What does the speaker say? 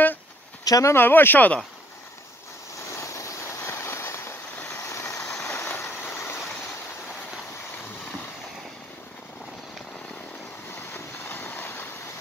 Kenan abi aşağıda.